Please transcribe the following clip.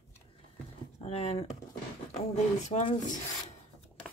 And then all these ones.